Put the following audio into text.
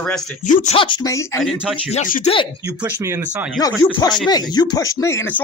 Arrested. You touched me. I didn't touch you. Yes, you did. You pushed me in the sign. No, you pushed me. You pushed me, and it's